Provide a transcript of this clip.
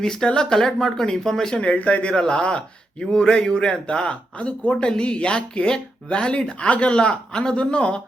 ಇಷ್ಟೆಲ್ಲ ಕಲೆಕ್ಟ್ ಮಾಡ್ಕೊಂಡು ಇನ್ಫಾರ್ಮೇಶನ್ ಹೇಳ್ತಾ ಇದ್ದೀರಲ್ಲ, ಇವರೇ ಇವರೇ ಅಂತ, ಅದು ಕೋರ್ಟಲ್ಲಿ ಯಾಕೆ ವ್ಯಾಲಿಡ್ ಆಗಲ್ಲ ಅನ್ನೋದನ್ನು.